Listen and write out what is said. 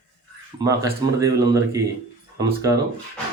మా కస్టమర్ దేవులందరికీ నమస్కారం.